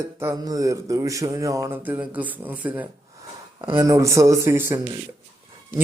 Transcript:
തന്നു തീർത്തു. വിഷുവിന്, ഓണത്തിന്, ക്രിസ്മസിന്, അങ്ങനെ ഉത്സവ സീസണിൽ.